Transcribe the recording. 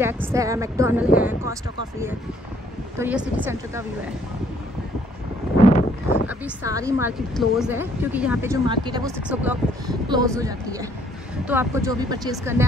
Jacques है, McDonald है, Costa coffee है। तो ये सिटी सेंटर का व्यू है। अभी सारी मार्केट क्लोज़ है क्योंकि यहाँ पे जो मार्केट है वो 6 o'clock close हो जाती है। तो आपको जो भी परचेज़ करना है।